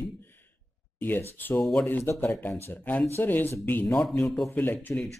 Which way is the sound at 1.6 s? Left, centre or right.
Centre.